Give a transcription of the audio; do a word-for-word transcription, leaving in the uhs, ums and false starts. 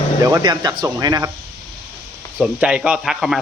เดี๋ยวก็เตรียมจัดส่งให้นะครับ สนใจก็ทักเข้ามา